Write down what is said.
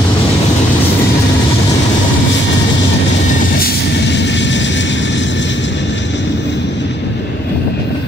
(no speech)